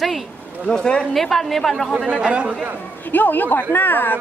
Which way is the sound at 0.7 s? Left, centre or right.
Centre.